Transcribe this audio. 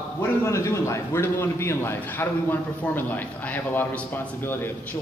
What do we want to do in life? Where do we want to be in life? How do we want to perform in life? I have a lot of responsibility. I have children.